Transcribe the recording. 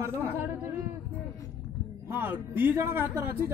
ହଁ, ଦି ଜଣଙ୍କ ହାତରେ ଅଛି।